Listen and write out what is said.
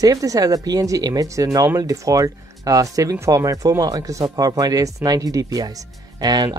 Save this as a PNG image. The normal default saving format for Microsoft PowerPoint is 90 dpi's, and